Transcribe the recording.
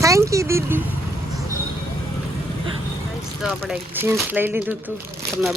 Thank you Didi. તો આપણે એક જીન્સ લઈ લીધું હતું. તમને.